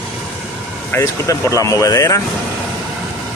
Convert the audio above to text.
Ahí disculpen por la movedera.